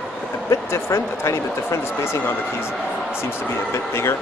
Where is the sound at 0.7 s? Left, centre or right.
Left.